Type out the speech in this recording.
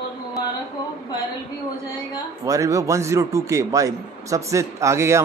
मुबारक हो, वायरल भी हो जाएगा। वायरल भी 102K भाई, सबसे आगे गया।